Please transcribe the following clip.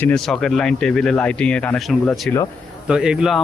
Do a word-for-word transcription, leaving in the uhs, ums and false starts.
Socket line, টেবিলে lighting এর কানেকশনগুলো ছিল। তো এগুলো।